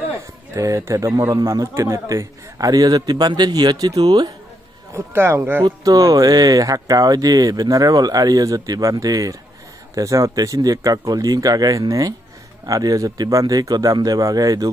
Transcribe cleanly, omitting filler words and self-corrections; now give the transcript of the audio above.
Te do morot manuj kenette. Arya Jyoti Bhanter hi hocche tui? Hutta onge. Hutto, hakka oide, Venerable Arya Jyoti Bhanter. Te senotte sindi ekka ekko link age henne. Arya Jyoti Bhante ikko dam debage idu.